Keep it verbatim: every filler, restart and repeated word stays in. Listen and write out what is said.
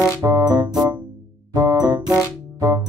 (no speech)